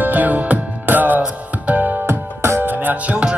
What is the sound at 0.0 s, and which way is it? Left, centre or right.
Music, right.